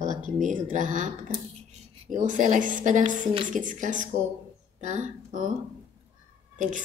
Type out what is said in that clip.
Aqui mesmo, ultra rápida. E vou selar esses pedacinhos que descascou, tá? Ó. Tem que